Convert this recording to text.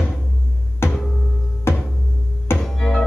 (no speech)